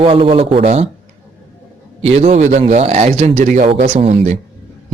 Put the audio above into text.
వాళ్ళ వల్ల కూడా ఏదో విధంగా యాక్సిడెంట్ జరిగే అవకాశం ఉంది.